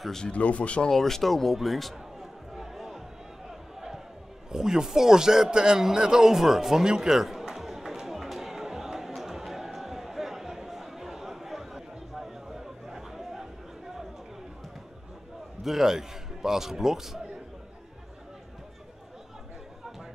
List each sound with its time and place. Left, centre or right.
0.3 s speech: left
0.8 s speech: centre
2.5 s music: centre
4.5 s a sound: centre
15.6 s a man's voice: centre